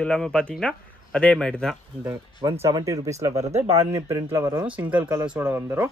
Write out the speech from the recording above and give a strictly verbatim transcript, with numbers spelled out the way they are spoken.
எல்லாமே பார்த்தீங்கன்னா அதே மாதிரி தான். இந்த ஒன் செவன்ட்டி ருபீஸில் வர்றது பாந்தினி பிரிண்ட்டில் வரும், சிங்கிள் கலர்ஸோட வந்துடும்.